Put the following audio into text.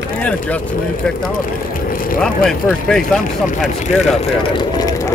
And adjust to new technology. When I'm playing first base, I'm sometimes scared out there that